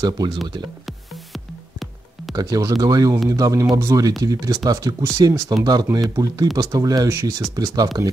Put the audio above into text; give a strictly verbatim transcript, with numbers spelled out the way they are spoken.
Пользователя. Как я уже говорил в недавнем обзоре ти ви-приставки кью семь, стандартные пульты, поставляющиеся с приставками,